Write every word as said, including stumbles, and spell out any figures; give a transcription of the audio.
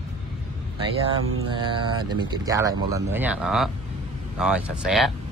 Hãy để mình kiểm tra lại một lần nữa nha. Đó, rồi sạch sẽ.